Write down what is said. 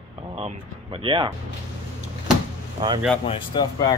But yeah, I've got my stuff back.